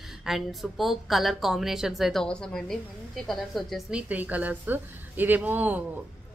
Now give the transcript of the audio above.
And super colour combinations అయితే అవసరం అండి. మంచి కలర్స్ వచ్చేసినాయి, 3 కలర్స్. ఇదేమో.